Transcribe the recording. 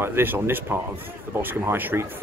Like this on this part of the Boscombe High Street